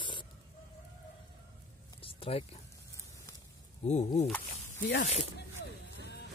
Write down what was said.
Strike. Iya.